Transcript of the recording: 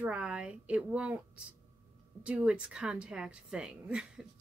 Dry, it won't do its contact thing.